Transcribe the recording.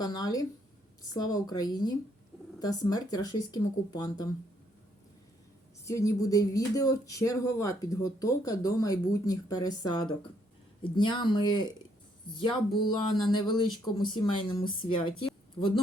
Каналі. Слава Україні та смерть рашистським окупантам. Сьогодні буде відео чергова підготовка до майбутніх пересадок. Днями я була на невеличкому сімейному святі. В одному